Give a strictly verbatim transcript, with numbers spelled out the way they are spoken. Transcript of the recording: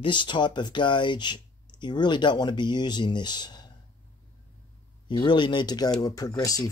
This type of gauge, you really don't want to be using this. You really need to go to a progressive.